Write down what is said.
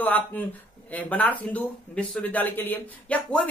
आप बनारस हिंदू विश्वविद्यालय के लिए या कोई भी।